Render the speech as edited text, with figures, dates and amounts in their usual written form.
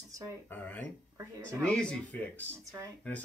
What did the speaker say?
That's right. All right? It's We're here to help an easy you. fix. That's right. And it's